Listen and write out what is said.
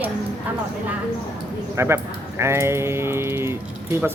ยนตลอดเวลา แต่แบบไอ้ที่ผส